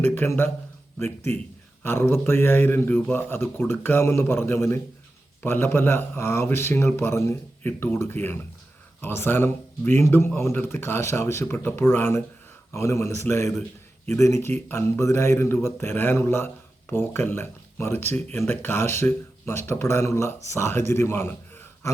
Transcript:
എടുക്കേണ്ട വ്യക്തി 65,000 രൂപ അത് കൊടുക്കാമെന്ന് പറഞ്ഞവന് പല പല ആവശ്യങ്ങൾ പറഞ്ഞ് ഇട്ടുകൊടുക്കുകയാണ്. അവസാനം വീണ്ടും അവന്റെ അടുത്ത് കാശ് ആവശ്യപ്പെട്ടപ്പോഴാണ് അവന് മനസ്സിലായത്, ഇതെനിക്ക് 50,000 രൂപ തരാനുള്ള പോക്കല്ല, മറിച്ച് എന്റെ കാശ് നഷ്ടപ്പെടാനുള്ള സാഹചര്യമാണ്.